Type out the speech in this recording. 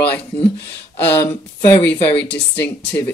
Brighton. Very, very distinctive.